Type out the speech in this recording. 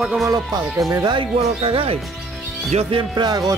Para comer los padres, que me da igual lo que hagáis. Yo siempre hago.